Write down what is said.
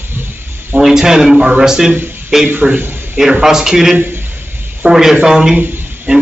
Only 10 of them are arrested, 8 are prosecuted, 4 get a felony, and